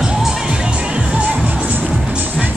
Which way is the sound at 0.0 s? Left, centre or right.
Centre.